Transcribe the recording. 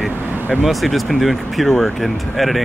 I've mostly just been doing computer work and editing.